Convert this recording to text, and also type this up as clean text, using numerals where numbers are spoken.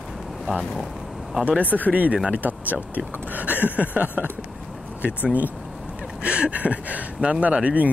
アドレスフリーで成り立っちゃうっていうか、別になんならリビン